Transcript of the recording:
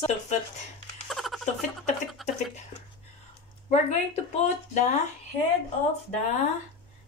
To fit, to fit, to fit, to fit. We're going to put the head of the